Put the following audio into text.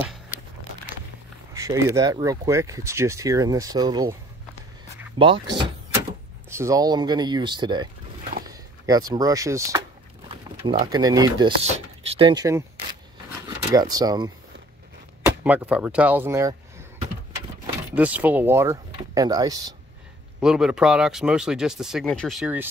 I'll show you that real quick. It's just here in this little box. This is all I'm going to use today. Got some brushes. I'm not going to need this extension. I got some microfiber towels in there. This is full of water and ice. A little bit of products, mostly just the Signature Series.